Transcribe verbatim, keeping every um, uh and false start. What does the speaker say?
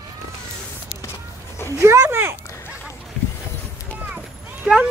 Drum it! Drum.